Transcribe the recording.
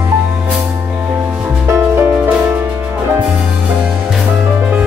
(no speech)